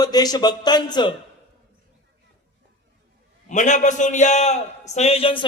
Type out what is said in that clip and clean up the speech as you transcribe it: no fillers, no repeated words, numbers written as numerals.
देशभक्तांचं मनापासून या संयोजन.